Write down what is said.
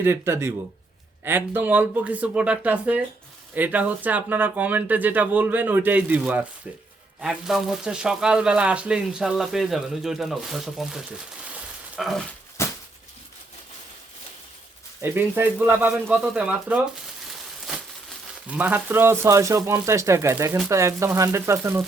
রেটটা দিব। একদম অল্প কিছু প্রোডাক্ট আছে, এটা হচ্ছে আপনারা কমেন্টে যেটা বলবেন ওইটাই দিব আজকে। একদম হচ্ছে সকালবেলা আসলে ইনশাল্লাহ পেয়ে যাবেন। ওই যে ওইটা নাও 650-এ। এই বিন সাইজ গুলা পাবেন কততে? মাত্র মাত্র 650 টাকায়। দেখেন তো একদম 100%।